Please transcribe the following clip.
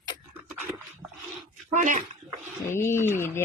พอแล้ว นี่